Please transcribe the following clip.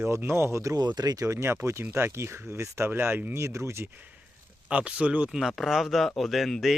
Одного, другого, третього дня потім так їх виставляю. Ні, друзі, абсолютна правда, один день.